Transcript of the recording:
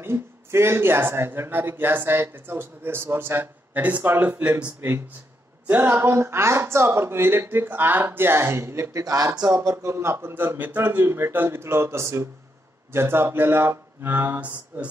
Fuel gas आहे, जळणारी gas आहे, त्याचा उष्णतेचा सोर्स आहे, that is called flame spray. जर आपण आर्कचा वापर करून, इलेक्ट्रिक आर्क जे आहे, इलेक्ट्रिक आर्कचा वापर करून आपण जर मेटल वितळवत असू, ज्याचा आपल्याला